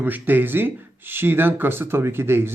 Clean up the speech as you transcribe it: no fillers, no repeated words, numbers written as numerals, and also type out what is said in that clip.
Daisy. She'den kastı tabii ki Daisy.